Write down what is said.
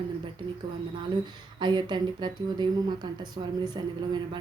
అందుని బట్టి నీకు వందనాలు అయ్యా తండ్రి. ప్రతి ఉదయము మా కంఠస్వరం నీ సన్నిధిలో వినబడ.